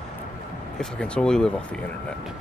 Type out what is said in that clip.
If I can solely live off the internet.